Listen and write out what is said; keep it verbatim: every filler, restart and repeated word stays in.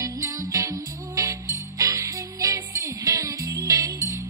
Kenal kamu tak hanya sehari.